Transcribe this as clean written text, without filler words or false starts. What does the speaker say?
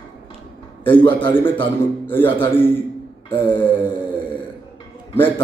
Ẹyọ atare mẹ́ta, ẹyọ atare mẹ́ta.